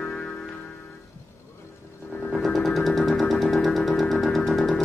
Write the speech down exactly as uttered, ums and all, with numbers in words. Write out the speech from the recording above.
(no speech)